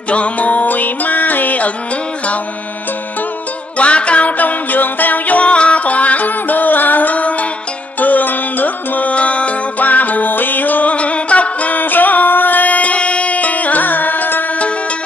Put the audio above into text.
Cho môi mai ửng hồng. Hoa cao trong vườn theo gió thoảng đưa hương, hương nước mưa qua mùi hương tóc rối.